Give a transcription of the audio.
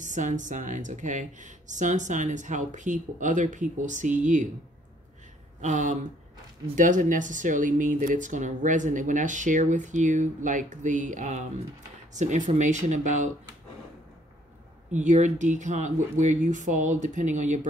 Sun signs, okay? Sun sign is how other people see you. Doesn't necessarily mean that it's going to resonate. When I share with you like the some information about your decan, where you fall depending on your